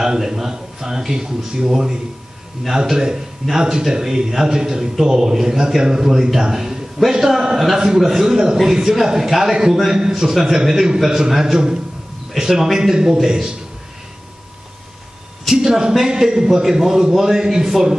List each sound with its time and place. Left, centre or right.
0.0 s a man's voice: centre
2.7 s a man's voice: centre
15.5 s a man's voice: centre